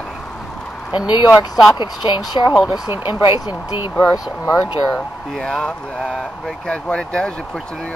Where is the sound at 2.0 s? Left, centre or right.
Left.